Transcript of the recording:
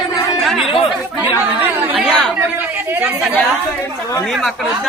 మేము అక్కడ.